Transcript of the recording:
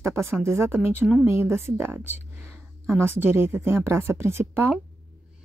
Está passando exatamente no meio da cidade. À nossa direita tem a praça principal.